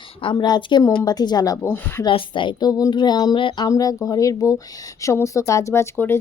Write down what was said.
আমরা আজকে মোমবাতি জ্বালাবো রাস্তায়। তো বন্ধুরা, আমরা ঘরের বউ সমস্ত কাজ বাজ করে।